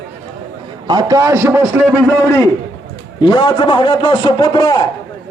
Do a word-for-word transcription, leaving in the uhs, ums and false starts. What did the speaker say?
आकाश भोसले बिजवडी याच भागातला सुपुत्र आहे.